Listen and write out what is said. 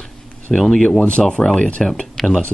So you only get one self-rally attempt, unless